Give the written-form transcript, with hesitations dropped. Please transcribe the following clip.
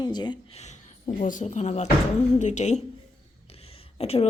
যে গোসলখানা, বাথরুম দুইটাই। এটা।